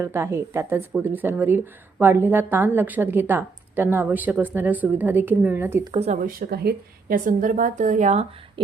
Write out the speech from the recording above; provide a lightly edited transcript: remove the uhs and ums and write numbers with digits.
आहे. त्यातच पोलिसांवरील वाढलेला ताण लक्षात घेता त्यांना आवश्यक असणाऱ्या सुविधा देखील मिळणं तितकंच आवश्यक आहे. या संदर्भात या.